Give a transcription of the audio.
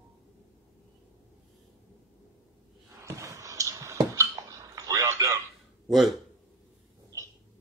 Oui, Abdel. Ouais.